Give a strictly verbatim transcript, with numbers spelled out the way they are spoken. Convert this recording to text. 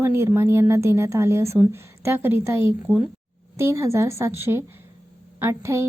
गृहनिर्माण यांना देण्यात आले असून त्याकरिता एकूण तीन हजार सातशे अठ्ठ्याऐंशी.